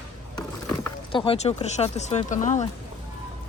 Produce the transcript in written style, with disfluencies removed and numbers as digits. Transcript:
Хто хоче украшати свої пенали?